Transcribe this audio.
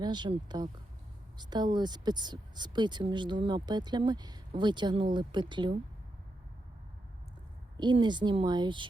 В'яжемо так. Вставили спицю між двома петлями, витягнули петлю і, не знімаючи,